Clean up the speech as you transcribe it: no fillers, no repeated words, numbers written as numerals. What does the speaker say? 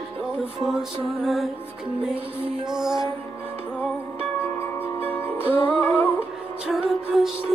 No force on earth can make me see. Oh, tryna push.